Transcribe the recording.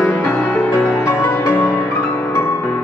(no speech)